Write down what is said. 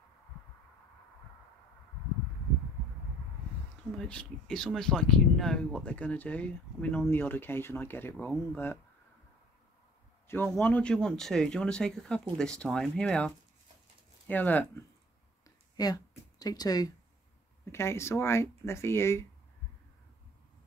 It's almost like you know what they're going to do. I mean, on the odd occasion I get it wrong, but... Do you want one or do you want two? Do you want to take a couple this time? Here we are. Here, look. Here, take two. Okay, it's all right. They're for you.